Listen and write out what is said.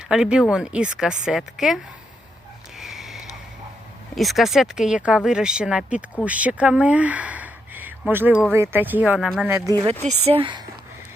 Альбіон із касетки. Із касетки, яка вирощена під кущиками. Можливо, ви, Тетяна, мене дивитеся.